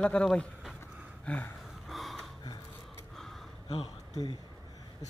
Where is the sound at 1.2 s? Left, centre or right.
Centre.